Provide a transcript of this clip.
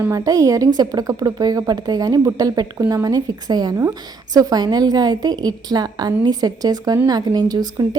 అనమాట. Ear rings ఎప్పటికప్పుడు ఉపయోగపడతాయి కానీ బుట్టలు పెట్టుకుందామని ఫిక్స్ అయ్యాను. సో ఫైనల్గా అయితే ఇట్లా అన్నీ సెట్ చేసుకొని నాకు నేను చూసుకుంటే.